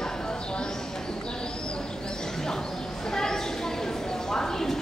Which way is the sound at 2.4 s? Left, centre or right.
Centre.